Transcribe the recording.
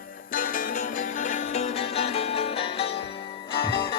(no speech)